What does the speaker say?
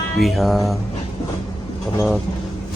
Vihar, Palak.